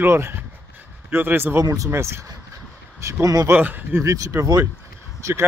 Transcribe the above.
Eu trebuie să vă mulțumesc. Și cum vă invit și pe voi, cei care